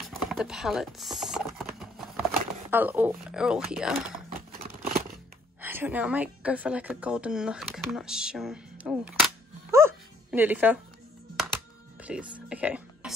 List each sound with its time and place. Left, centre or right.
0.0 s speech: centre
1.8 s a sound: centre
4.5 s scissors: right
5.6 s a woman's voice: centre
12.0 s whispering: centre